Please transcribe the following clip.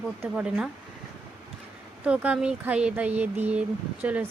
পড়তে পারে না। তো ওকে আমি খাইয়ে দাইয়ে দিয়ে চলে।